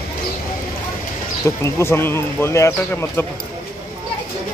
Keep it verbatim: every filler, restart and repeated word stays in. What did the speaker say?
तो तुमको सम बोलने आता क्या मतलब?